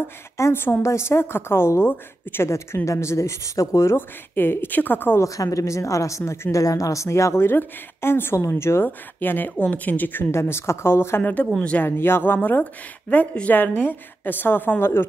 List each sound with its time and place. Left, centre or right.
0.4 s speech: left
2.5 s speech: left
5.2 s speech: left
6.6 s speech: left
8.8 s a woman's voice: left
10.3 s a woman's voice: left